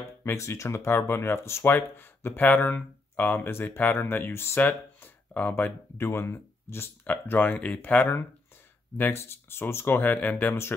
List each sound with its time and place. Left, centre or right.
0.2 s speech: left
4.6 s speech: left
5.9 s speech: left
8.9 s speech: left